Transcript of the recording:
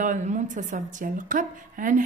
المنتصف ديال القب.